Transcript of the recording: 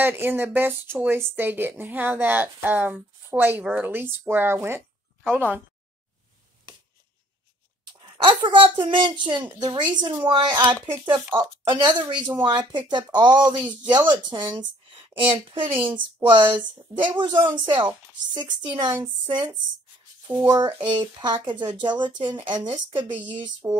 But in the Best Choice, they didn't have that flavor, at least where I went. Hold on. I forgot to mention the reason why I picked up, another reason why I picked up all these gelatins and puddings was they was on sale, 69 cents for a package of gelatin, and this could be used for